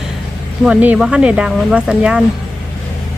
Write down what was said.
งวดนี้บ่ทันได้ดังมันว่าสัญญาณ